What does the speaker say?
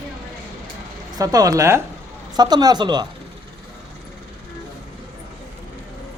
சத்தம் வரல. சத்தம் யார் சொல்லுவா?